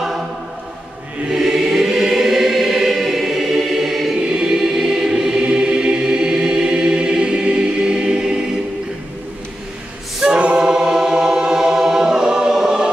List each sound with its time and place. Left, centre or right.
1.3 s choir: centre
10.6 s choir: centre